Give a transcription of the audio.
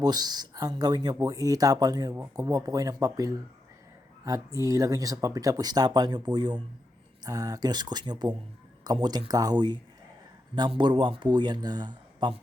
Tapos, ang gawin nyo po, itapal nyo po, kumuha po kayo ng papel at ilagay nyo sa papel, tapos itapal nyo po yung kinuskos nyo pong kamuting kahoy. Number 1 po yan na.